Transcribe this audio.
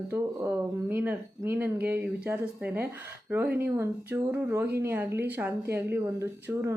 ಮೀನನ್ಗೆ ವಿಚಾರಿಸ್ತೇನೆ. ರೋಹಿಣಿ ಒಂಚೂರು, ರೋಹಿಣಿ ಆಗಲಿ ಶಾಂತಿ ಆಗಲಿ ಒಂದು ಚೂರು.